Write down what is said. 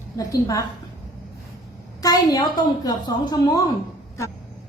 อยากกินผัก ไก่เหนียวต้มเกือบ2 ชั่วโมงกับ